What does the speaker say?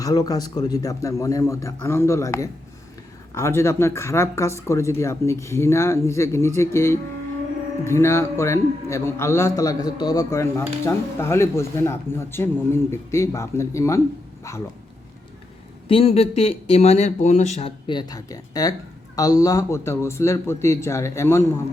ভালো কাজ করে যদি আপনার মনের মধ্যে আনন্দ লাগে, আর যদি আপনার খারাপ কাজ করে যদি আপনি ঘৃণা নিজেকেই ঘৃণা করেন এবং আল্লাহ তাআলার কাছে তওবা করেন, মাফ চান, তাহলে বুঝবেন আপনি হচ্ছেন মুমিন ব্যক্তি বা আপনার ইমান ভালো। তিন ব্যক্তি ইমানের পূর্ণ স্বাদ পেয়ে থাকে। এক, আল্লাহ ও তার রসুলের প্রতি যার এমন মহব্বত।